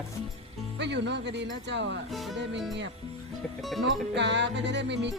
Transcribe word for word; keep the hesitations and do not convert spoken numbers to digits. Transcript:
ไปอยู่โน่นก็ดีนะเจ้าอ่ะ จะได้ไม่เงียบ นกกาก็จะได้ไม่มี